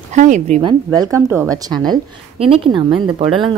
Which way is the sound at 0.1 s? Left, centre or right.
Right.